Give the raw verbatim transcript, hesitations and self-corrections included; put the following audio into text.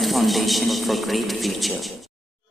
Foundation for great future.